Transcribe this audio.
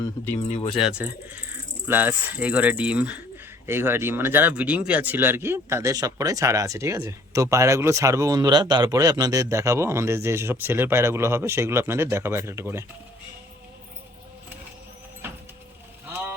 ডিম নিয়ে বসে আছে, প্লাস এই ঘরে ডিম, এই ঘরে ডিম, মানে যারা ব্রিডিং পেয়ার ছিল আর কি, তাদের সব কটাই ছাড়া আছে, ঠিক আছে। তো পায়রাগুলো ছাড়বো বন্ধুরা, তারপরে আপনাদের দেখাবো আমাদের যে সব ছেলের পায়রাগুলো হবে সেগুলো আপনাদের দেখাবো একটা একটা করে।